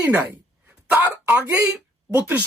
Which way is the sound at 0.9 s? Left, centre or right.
Right.